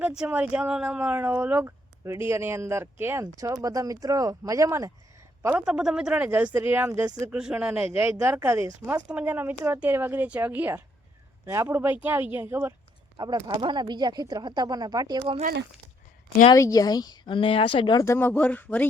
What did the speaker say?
સ્વાગત છે મારી ચેનલના નવો વ્લોગ વિડીયોની અંદર. કેમ છો બધા મિત્રો, મજામાં ને? ભલો તો બધા મિત્રોને જય શ્રી રામ, જય શ્રી કૃષ્ણ અને જય દ્વારકાધીશ. મસ્ત મજાના મિત્રો, અત્યારે વાગી છે 11 અને આપણું ભાઈ ક્યાં આવી ગયા ખબર? આપણા ભાભાના બીજા ખેતર હતાબાના પાટિયા કોમ હે ને, ત્યાં આવી ગયા હઈ. અને આ સાઈડ અડધામાં ભર વરી.